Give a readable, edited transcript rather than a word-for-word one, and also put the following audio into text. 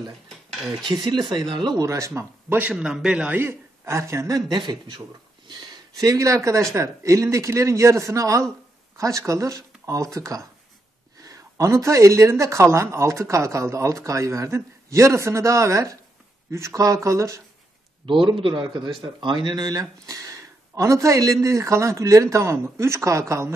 Kesirli sayılarla uğraşmam. Başımdan belayı erkenden def etmiş olurum. Sevgili arkadaşlar, elindekilerin yarısını al. Kaç kalır? 6K. Anıta ellerinde kalan 6K kaldı. 6K'yı verdin. Yarısını daha ver. 3K kalır. Doğru mudur arkadaşlar? Aynen öyle. Anıta ellerinde kalan küllerin tamamı 3K kalmış.